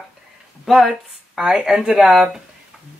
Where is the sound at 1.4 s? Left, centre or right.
Centre.